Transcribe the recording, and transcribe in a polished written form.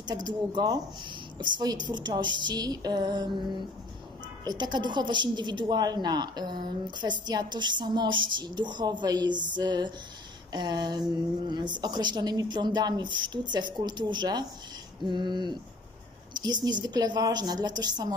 Tak długo w swojej twórczości. Taka duchowość indywidualna, kwestia tożsamości duchowej z określonymi prądami w sztuce, w kulturze jest niezwykle ważna dla tożsamości.